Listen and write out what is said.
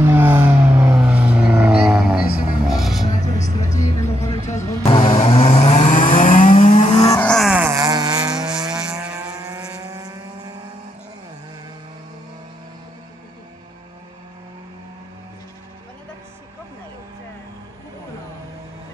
Kdy se nám ztratí mimochodem čas Honza. On je tak šikovnej.